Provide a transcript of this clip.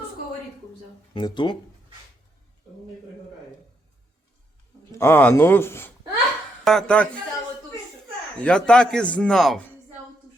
Сковорідку взяв. Не ту? Воно не пригорає. А, ну. Я так і знав. Взяв оту.